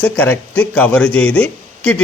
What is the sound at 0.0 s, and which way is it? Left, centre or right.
A man's voice, centre.